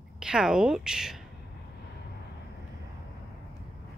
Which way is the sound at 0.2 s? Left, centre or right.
Centre.